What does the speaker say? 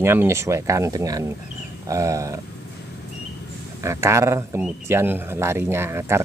Menyesuaikan dengan akar, kemudian larinya akar.